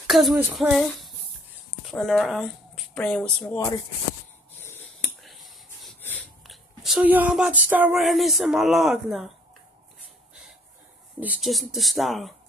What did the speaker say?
Cause we was playing around, spraying with some water. So y'all, I'm about to start wearing this in my log now. It's just the style.